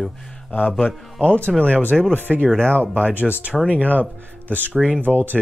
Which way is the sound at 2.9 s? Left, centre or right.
Right.